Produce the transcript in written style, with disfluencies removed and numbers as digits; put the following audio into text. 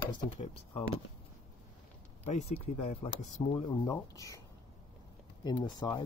Interesting clips. Basically they have like a small little notch in the side.